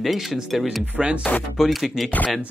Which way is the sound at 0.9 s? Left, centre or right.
Right.